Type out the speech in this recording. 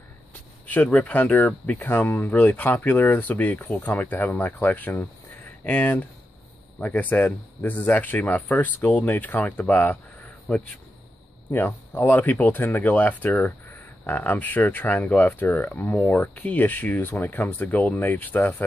Should Rip Hunter become really popular, this will be a cool comic to have in my collection. And like I said, this is actually my first Golden Age comic to buy, which, you know, a lot of people tend to go after, I'm sure, try and go after more key issues when it comes to Golden Age stuff.